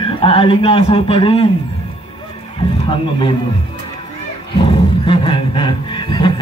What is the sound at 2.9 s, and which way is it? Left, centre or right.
Speech, centre.